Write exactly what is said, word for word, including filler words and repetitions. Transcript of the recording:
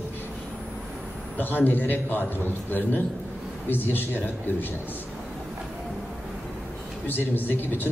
Daha nelere kadir olduklarını biz yaşayarak göreceğiz. Üzerimizdeki bütün